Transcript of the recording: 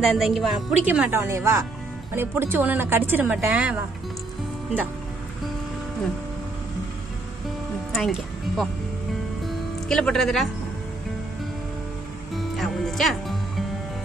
இந்த இங்கே வா, பிடிக்க மாட்டேன் உன்னைய, வா. உன்னைய பிடிச்சி ஒன்று நான் கடிச்சிட மாட்டேன், வா. இந்தா. ம் ம் வாங்கிக்க போ. கீழே போட்டுறதுடா. ஆ வந்துச்சா?